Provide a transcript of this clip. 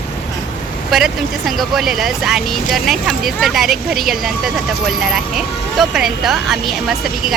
परत तुमच्या संग बोलेलच आणि जर नाही थांबलीच तर डायरेक्ट घरी गेल्यानंतरच आता बोलणार आहे. तोपर्यंत आम्ही मस्तपैकी.